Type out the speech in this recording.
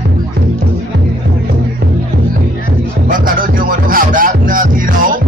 Vâng, cả đội trường và Đỗ Hảo đã thi đấu.